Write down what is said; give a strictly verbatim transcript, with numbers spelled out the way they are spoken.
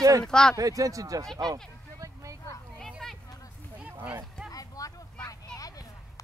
From the clock. Pay attention, Justin. Oh. All right.